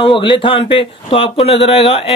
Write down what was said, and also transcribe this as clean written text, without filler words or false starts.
अगले थान पे तो आपको नजर आएगा।